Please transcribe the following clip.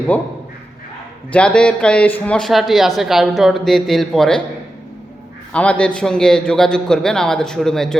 যাদের এই সমস্যাটি আছে, কার্বুরেটর দিয়ে তেল পড়ে, আমাদের সঙ্গে যোগাযোগ করবেন, আমাদের শোরুমে।